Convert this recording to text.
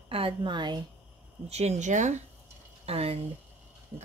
Add my ginger and